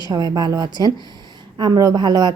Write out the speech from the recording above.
সবাই ভালো আছেন, আমরাও ভালো আছি।